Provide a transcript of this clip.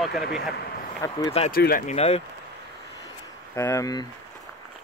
Going to be happy with that, do let me know.